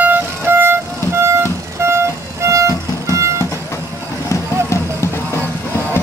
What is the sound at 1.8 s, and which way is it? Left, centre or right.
Music, right.